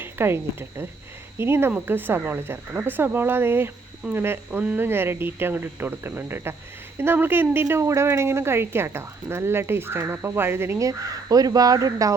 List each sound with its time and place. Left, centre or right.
0.0 s a sound: right
1.4 s a woman's voice: right
10.8 s speech: right